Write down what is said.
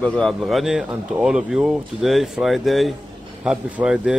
Brother Abdulghani, and to all of you today, Friday, happy Friday.